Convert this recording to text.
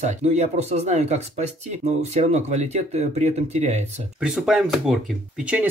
Ну, я просто знаю, как спасти, но все равно квалитет при этом теряется. Приступаем к сборке. Печенье.